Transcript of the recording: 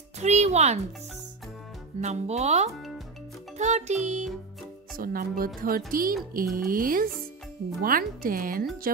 3 ones. Number 13. So number 13 is 1 10.